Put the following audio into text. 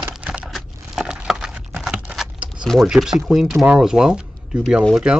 Some more Gypsy Queen tomorrow as well. Do be on the lookout.